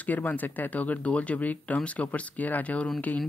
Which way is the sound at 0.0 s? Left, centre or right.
Left.